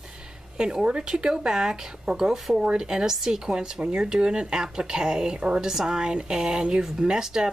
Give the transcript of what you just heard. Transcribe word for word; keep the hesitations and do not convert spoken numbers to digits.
In order to go back or go forward in a sequence when you're doing an applique or a design and you've messed up.